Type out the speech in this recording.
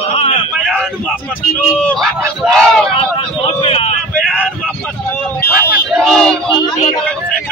बयान वापस लो, बयान वापस लो।